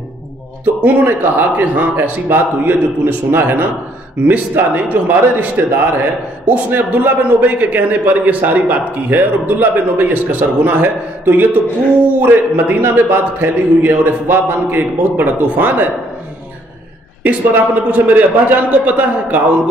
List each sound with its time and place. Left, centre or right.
0.8 s a man's voice: right
17.2 s a man's voice: right